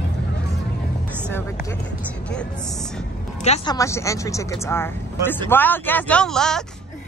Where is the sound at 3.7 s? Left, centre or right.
Centre.